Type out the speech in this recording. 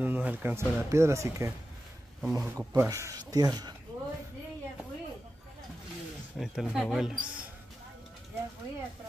No nos alcanzó la piedra, así que vamos a ocupar tierra. Ahí están las abuelas.